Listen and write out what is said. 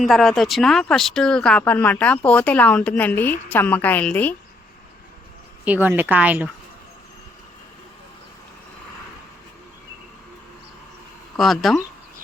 తర్వాత వచ్చిన ఫస్ట్ కాపు అనమాట. పోతే ఇలా ఉంటుందండి చెమ్మకాయలది. ఇగోండి కాయలు కోద్దాం.